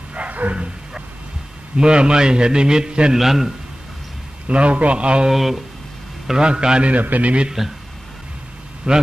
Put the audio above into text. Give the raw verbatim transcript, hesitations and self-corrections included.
เมื่อไม่เห็นนิมิตเช่นนั้น เราก็เอา ร่างกายนี่เนี่ยเป็นนิมิตนะ